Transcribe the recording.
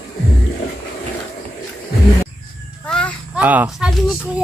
Sabi ni Kuya.